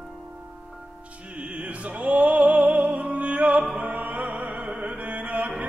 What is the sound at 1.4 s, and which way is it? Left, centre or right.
Opera, right.